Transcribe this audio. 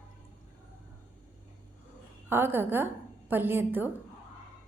ಆಗಾಗ ಪಲ್ಯದ್ದು.